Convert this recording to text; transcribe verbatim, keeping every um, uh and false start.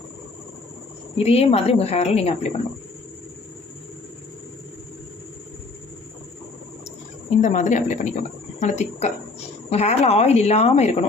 இதே மாதிரி உங்கள் ஹேரில் நீங்கள் அப்ளை பண்ணணும். இந்த மாதிரி அப்ளை பண்ணிக்கோங்க. நல்லா திக்காக உங்கள் ஹேரில் ஆயில் இல்லாமல் இருக்கணும்.